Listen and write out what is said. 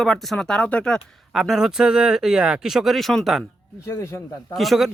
পারতেছে না, তারাও তো একটা আপনার হচ্ছে যে কৃষকেরই সন্তান। কৃষকের সন্তান। কৃষকের।